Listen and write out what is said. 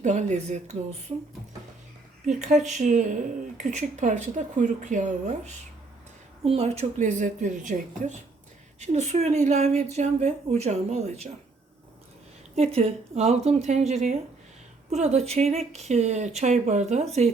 Daha lezzetli olsun. Birkaç küçük parçada kuyruk yağı var. Bunlar çok lezzet verecektir. Şimdi suyunu ilave edeceğim ve ocağıma alacağım. Eti aldım tencereye. Burada çeyrek çay bardağı zeytin.